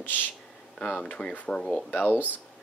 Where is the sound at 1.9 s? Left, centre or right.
Left.